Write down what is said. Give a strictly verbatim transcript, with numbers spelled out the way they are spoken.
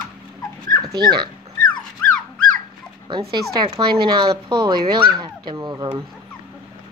Athena. Once they start climbing out of the pool, we really have to move them.